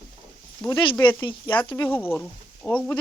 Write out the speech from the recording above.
Будеш битий, я тобі говорю. Ох, будеш.